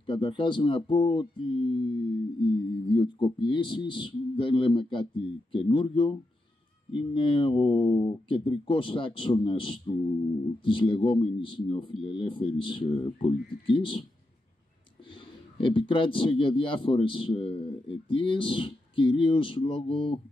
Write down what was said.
Καταρχάς να πω ότι οι ιδιωτικοποιήσεις, δεν λέμε κάτι καινούριο, είναι ο κεντρικός άξονας της λεγόμενης νεοφιλελεύθερης πολιτικής. Επικράτησε για διάφορες αιτίες, κυρίως λόγω